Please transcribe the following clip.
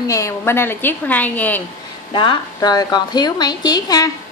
Ngàn, bên đây là chiếc 2.000. Đó, rồi còn thiếu mấy chiếc ha.